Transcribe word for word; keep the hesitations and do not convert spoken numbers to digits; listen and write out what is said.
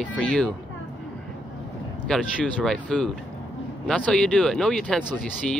For you. You gotta choose the right food. And that's how you do it. No utensils, you see.